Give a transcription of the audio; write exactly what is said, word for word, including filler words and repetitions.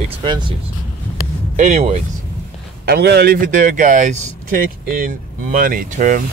Expenses. Anyways, I'm gonna leave it there, guys. Think in money term.